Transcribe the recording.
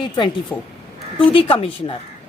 24 to the commissioner.